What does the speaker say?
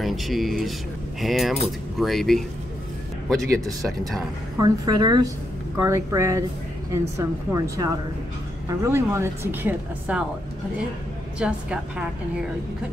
And cheese, ham with gravy. What'd you get the second time? Corn fritters, garlic bread, and some corn chowder. I really wanted to get a salad, but it just got packed in here. You couldn't.